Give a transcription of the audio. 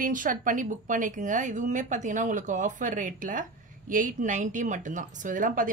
Screenshot பண்ணி book பண்ணிக்கோங்க. இதுவுமே பார்த்தீங்கன்னா உங்களுக்கு ஆஃபர் ரேட்டில் 890 மட்டும்தான். ஸோ இதெல்லாம் பார்த்தீங்கன்னா.